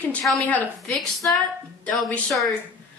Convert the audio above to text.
Can tell me how to fix that, that would be so.